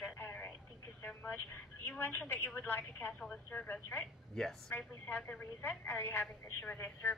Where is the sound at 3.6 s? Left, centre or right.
Left.